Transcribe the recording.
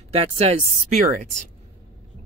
That says Spirit.